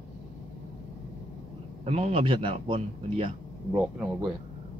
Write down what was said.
Emang nggak bisa telepon ke dia? Blokir nomor gue ya.